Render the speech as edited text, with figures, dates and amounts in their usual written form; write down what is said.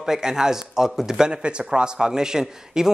And has the benefits across cognition. Even